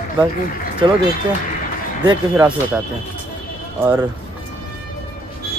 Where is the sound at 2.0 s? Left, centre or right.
Centre.